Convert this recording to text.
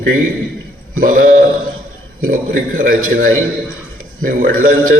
की मला नोकरी करायची नाही, मी वडिलांच्या.